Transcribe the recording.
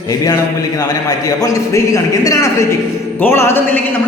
എബിയാണ് മുമ്പിൽ നിൽക്കുന്നത്, അവനെ മാറ്റി. അപ്പോൾ എനിക്ക് ഫ്രീ കിക്ക് കാണിക്കും. എന്തിനാണ് free kick? Goal ആകുന്നില്ലെങ്കിൽ നമ്മൾ